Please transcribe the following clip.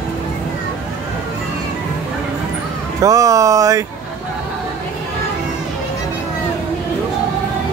Choy!